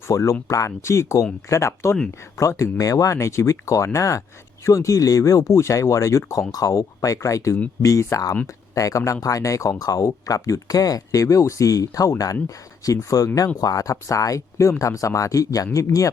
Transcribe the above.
ฝนลมปราณชี่กงระดับต้น เพราะถึงแม้ว่าในชีวิตก่อนหน้า ช่วงที่เลเวลผู้ใช้วรยุทธ์ของเขาไปไกลถึง B3 แต่กำลังภายในของเขากลับหยุดแค่เลเวล C เท่านั้น ฉินเฟิงนั่งขวาทับซ้าย เริ่มทำสมาธิอย่างเงียบๆ